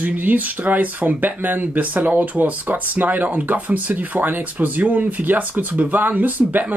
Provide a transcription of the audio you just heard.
Geniestreichs von Batman, Bestsellerautor Scott Snyder und Gotham City vor einer Explosion Fiasco zu bewahren, müssen Batman